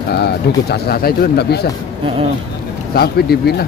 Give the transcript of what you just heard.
Dukun sasa-sasa itu tidak bisa. Sampai dibina.